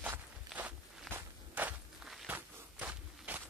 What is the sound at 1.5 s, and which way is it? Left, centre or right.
Walk, right.